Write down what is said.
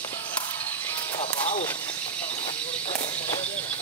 Apa?